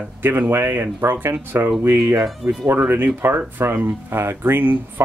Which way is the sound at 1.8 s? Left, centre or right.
Right.